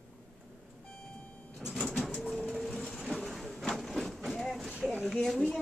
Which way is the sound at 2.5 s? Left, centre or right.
Centre.